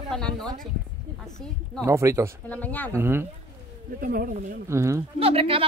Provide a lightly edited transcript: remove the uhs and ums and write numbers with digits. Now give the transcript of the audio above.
Para la noche. Así, no. No, fritos. En la mañana. Está mejor en la mañana. No, pero acá.